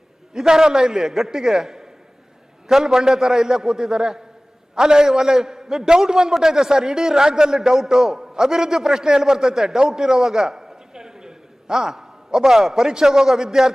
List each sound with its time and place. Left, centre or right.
0.3 s a man's voice: centre